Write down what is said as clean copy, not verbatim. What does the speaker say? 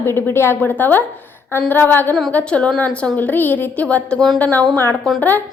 ಬಿಡಿ ಬಿಡಿ ಆಗ್ಬಿಡ್ತಾವ. ಅಂದ್ರೆ ಅವಾಗ ನಮ್ಗೆ ಚಲೋನ ಅನ್ಸೋಂಗಿಲ್ಲ ರೀ. ಈ ರೀತಿ ಒತ್ಕೊಂಡು ನಾವು ಮಾಡ್ಕೊಂಡ್ರೆ.